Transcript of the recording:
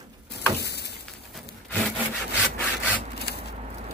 (no speech)